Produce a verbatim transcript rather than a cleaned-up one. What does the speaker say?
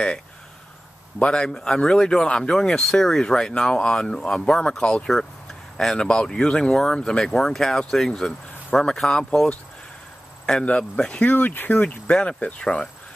But I'm, I'm really doing, I'm doing a series right now on, on vermiculture and about using worms and make worm castings and vermicompost and the huge, huge benefits from it.